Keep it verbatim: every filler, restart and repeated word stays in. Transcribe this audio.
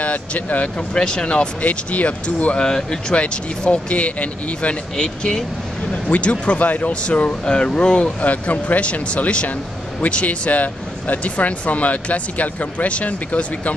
Uh, uh, compression of H D up to uh, Ultra H D, four K and even eight K. We do provide also a raw uh, compression solution, which is uh, uh, different from uh, classical compression because we